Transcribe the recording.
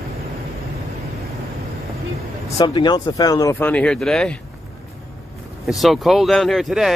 Something else I found a little funny here today. It's so cold down here today.